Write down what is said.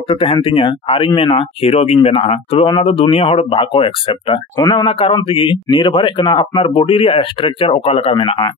ᱛᱟᱦᱮᱱ ᱛᱤᱧᱟᱹ ᱟᱨᱤᱧ ᱢᱮᱱᱟ ᱦᱤᱨᱳ ᱜᱤᱧ ᱵᱮᱱᱟᱜᱼᱟ, ᱛᱚᱵᱮ ᱚᱱᱟ ᱫᱚ ᱫᱩᱱᱤᱭᱟᱹ ᱦᱚᱲ ᱵᱟᱠᱚ ᱮᱠᱥᱮᱯᱴᱟ᱾ ᱚᱱᱮ ᱚᱱᱟ ᱠᱟᱨᱚᱱ ᱛᱮᱜᱮ ᱱᱤᱨᱵᱷᱚᱨᱮᱜ ᱠᱟᱱᱟ ᱟᱯᱱᱟᱨ ᱵᱚᱰᱤ ᱨᱮᱭᱟᱜ ᱥᱴᱨᱟᱠᱪᱟᱨ ᱚᱠᱟ ᱞᱮᱠᱟ ᱢᱮᱱᱟᱜᱼᱟ᱾